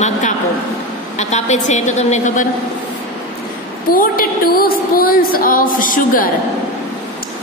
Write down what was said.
કાપો. આ કાપે છે તો તમને ખબર. Put 2 spoons of sugar.